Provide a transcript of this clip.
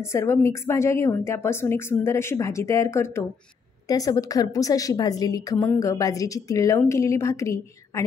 सर्व मिक्स भाज्या घेऊन त्यापासून एक सुंदर अशी भाजी तयार करतो. त्यासोबत खरपूस अशी भाजलेली खमंग बाजरीची तीळ लावून केलेली भाकरी आणि.